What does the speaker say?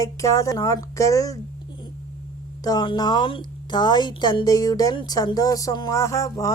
கிடைக்காத நாட்கள். நாம் தாய் தந்தையுடன் சந்தோஷமாக.